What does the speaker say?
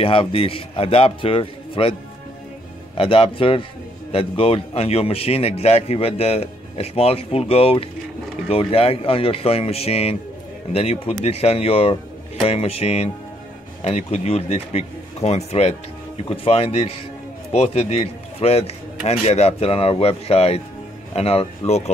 You have these adapters, thread adapters that goes on your machine exactly where the small spool goes. It goes back on your sewing machine, and then you put this on your sewing machine, and you could use this big cone thread. You could find this, both of these threads and the adapter on our website and our local.